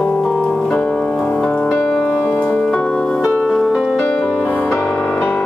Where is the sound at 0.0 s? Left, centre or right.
Centre.